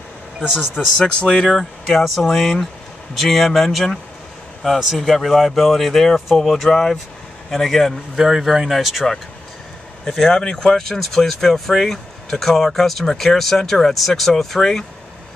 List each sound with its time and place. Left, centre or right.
0.4 s speech: centre
0.9 s speech: centre
8.3 s speech: centre
10.0 s speech: centre